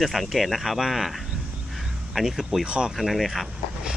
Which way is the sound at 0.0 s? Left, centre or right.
Centre.